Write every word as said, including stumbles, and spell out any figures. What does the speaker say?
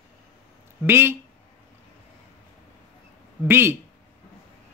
B. B.